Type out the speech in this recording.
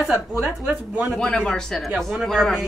That's one of our setups. Yeah, one of our many.